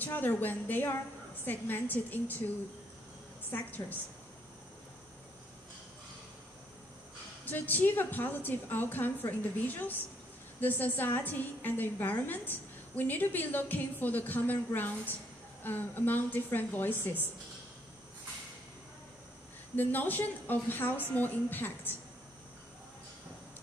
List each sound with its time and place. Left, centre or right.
0.0 s a woman's voice: left
3.5 s a woman's voice: left
7.4 s a woman's voice: left
19.7 s a woman's voice: left